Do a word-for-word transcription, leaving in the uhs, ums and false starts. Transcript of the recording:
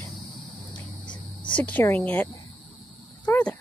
securing it further.